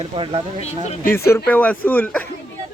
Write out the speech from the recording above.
पडला तर भेटणार. 30 रुपये वसूल.